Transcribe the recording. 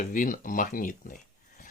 Він магнітний.